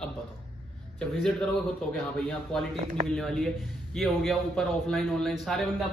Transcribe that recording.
अब बताओ, जब विजिट करोगे खुद कहोगे हाँ भाई यहाँ क्वालिटी इतनी मिलने वाली है। ये हो गया ऊपर ऑफलाइन ऑनलाइन सारे बंदे।